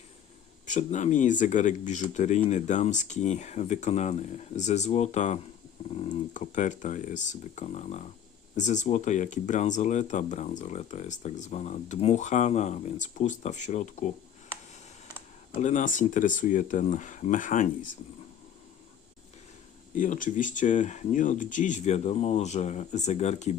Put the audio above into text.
Przed nami zegarek biżuteryjny damski wykonany ze złota. Koperta jest wykonana ze złota, jak i bransoleta. Bransoleta jest tak zwana dmuchana, więc pusta w środku. Ale nas interesuje ten mechanizm. I oczywiście nie od dziś wiadomo, że zegarki